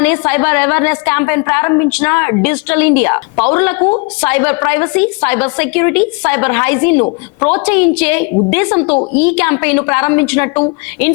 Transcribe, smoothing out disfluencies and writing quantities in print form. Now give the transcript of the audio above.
Cyber awareness campaign ప్రారంభించిన digital India. పౌరులకు cyber privacy, cyber security, cyber hygiene ను ప్రోత్సహించే ఉద్దేశంతో ఈ క్యాంపెయిన్ ను ప్రారంభించినట్టు.